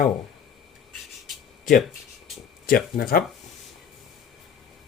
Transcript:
7 7 นะครับ